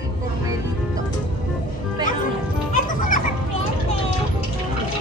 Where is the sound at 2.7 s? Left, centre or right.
Left.